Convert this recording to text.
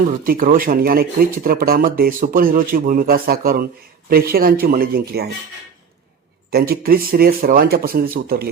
ऋतिक रोशन याने क्रिश चित्रपटामध्ये सुपर हिरोची भूमिका साकारून प्रेक्षकांची मने जिंकली आहेत. त्यांची क्रिश सिरीज सर्वांच्या पसंतीस उतरली.